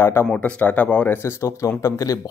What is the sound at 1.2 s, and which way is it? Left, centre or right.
Speech, left.